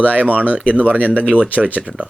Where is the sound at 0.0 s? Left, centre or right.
Right.